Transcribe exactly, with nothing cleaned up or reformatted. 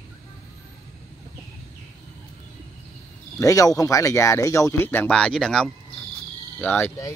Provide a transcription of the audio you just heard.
Để gâu không phải là già, để gâu cho biết đàn bà với đàn ông. Rồi.